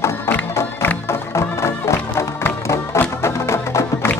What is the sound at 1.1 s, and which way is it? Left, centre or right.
Music, left.